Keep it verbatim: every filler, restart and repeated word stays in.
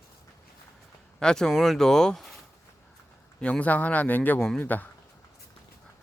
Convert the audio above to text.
하여튼 오늘도 영상 하나 남겨봅니다.